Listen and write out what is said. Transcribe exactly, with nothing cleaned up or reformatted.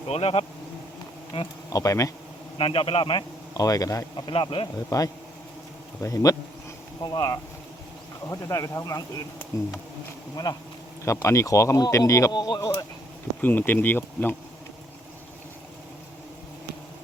โดนแล้วครับ เอาไปไหม นันจะเอาไปลาบไหม เอาไปก็ได้ เอาไปลาบเลย เออไปเอาไปให้หมด เพราะว่าเขาจะได้ไปทำรังอื่น อืม ถูกไหมล่ะ ครับ อันนี้ขอครับมันเต็มดีครับ โอ้ยโอ้ยโอ้ย พึ่งมันเต็มดีครับน้อง